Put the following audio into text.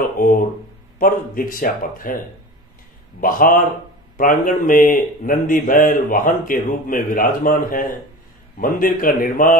ओर पर दीक्षा पथ है। बाहर प्रांगण में नंदी बैल वाहन के रूप में विराजमान है। मंदिर का निर्माण।